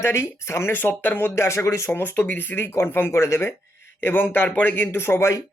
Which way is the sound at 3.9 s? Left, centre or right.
Left.